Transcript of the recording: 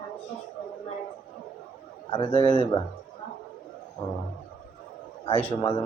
আরেক জায়গায় যাইবা? ও, আইসো মাঝে।